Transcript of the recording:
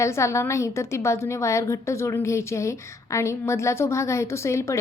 चालणार नाही, तर ती बाजूने वायर घट्ट जोडून घ्यायची आहे आणि मधला जो भाग आहे तो सैल पडेल.